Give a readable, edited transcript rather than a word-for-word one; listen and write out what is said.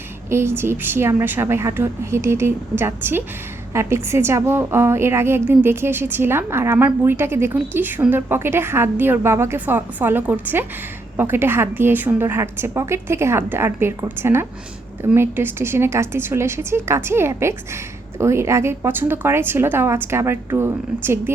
এই যে ইপসি, আমরা সবাই হেঁটে হেঁটে যাচ্ছি, অ্যাপেক্সে যাব। এর আগে একদিন দেখে এসেছিলাম। আর আমার বুড়িটাকে দেখুন কি সুন্দর পকেটে হাত দিয়ে ওর বাবাকে ফলো করছে, পকেটে হাত দিয়ে সুন্দর হাঁটছে, পকেট থেকে হাত আর বের করছে না। তো মেট্রো স্টেশনের কাছটি চলে এসেছি, কাছেই অ্যাপেক্স। তো এর আগে পছন্দ করাই ছিল, তাও আজকে আবার একটু চেক দিয়ে।